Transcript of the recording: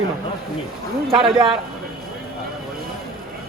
4000.